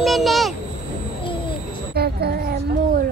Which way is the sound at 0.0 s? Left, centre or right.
Centre.